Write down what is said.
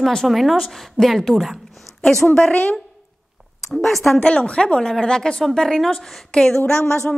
Más o menos de altura. Es un perrín bastante longevo, la verdad que son perrinos que duran más o